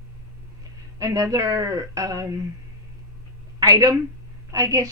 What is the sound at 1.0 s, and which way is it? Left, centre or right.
A woman's voice, right.